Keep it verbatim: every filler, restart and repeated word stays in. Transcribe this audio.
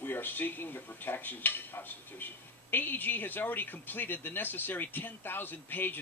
We are seeking the protections of the Constitution. A E G has already completed the necessary ten thousand page.